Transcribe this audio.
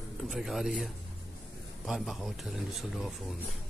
Sind wir gerade hier, Breitenbacher Hotel in Düsseldorf und.